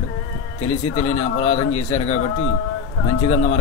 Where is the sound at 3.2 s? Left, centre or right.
Left.